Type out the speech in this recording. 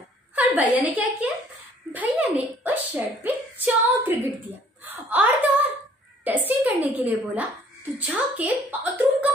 और भैया ने क्या किया, भैया ने उस शर्ट पे चौक रगड़ दिया और तो और टेस्टिंग करने के लिए बोला तो जाके बाथरूम का।